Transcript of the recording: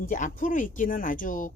이제 앞으로 잇기는 아주